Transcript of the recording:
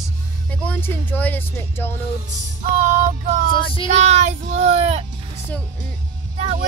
I'm going to enjoy this McDonald's. Oh God, so guys, look! So that